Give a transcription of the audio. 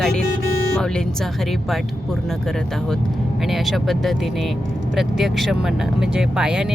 गाडीत माऊलींचा हरिपाठ पूर्ण करत आहोत. आणि अशा पद्धतीने प्रत्यक्ष म्हणजे पायाने.